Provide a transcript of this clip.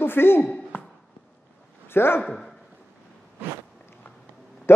Do fim. Certo?